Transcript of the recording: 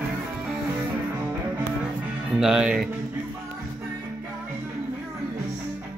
No.